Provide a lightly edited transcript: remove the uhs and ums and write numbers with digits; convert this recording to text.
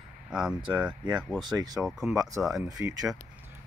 And yeah, we'll see. So I'll come back to that in the future.